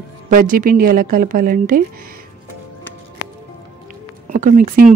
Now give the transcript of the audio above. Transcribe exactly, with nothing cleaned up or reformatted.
బజ్జీ పిండి ఎలా కలపాలంటే ఒక మిక్సింగ్.